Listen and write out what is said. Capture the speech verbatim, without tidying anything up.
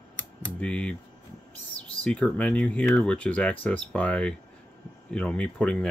The secret menu here, which is accessed by, you know, me putting that.